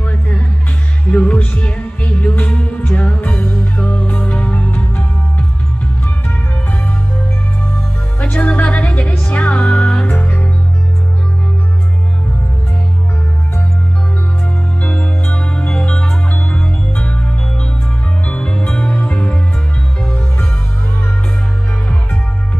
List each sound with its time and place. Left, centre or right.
1.1 s music: left
8.2 s music: left
14.8 s music: left
18.2 s music: left